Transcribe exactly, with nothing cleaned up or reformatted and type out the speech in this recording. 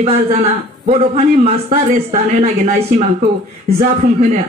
बिबार जाना बड'फानि master race दानो नागिरनाय सिमांखौ जाफुंहोनो।